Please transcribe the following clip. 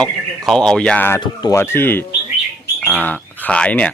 เขาเอายาทุกตัวที่ ขายเนี่ย